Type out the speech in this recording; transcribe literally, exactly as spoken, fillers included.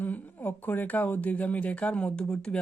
অক্ষরেখা ও দীর্ঘগামী রেখার মধ্যবর্তী।